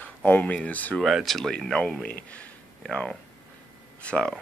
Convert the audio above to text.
Homies who actually know me, you know. So.